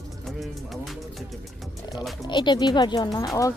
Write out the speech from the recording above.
আমার মনে হচ্ছে এটা বেটার। এটা বিভার জন্য।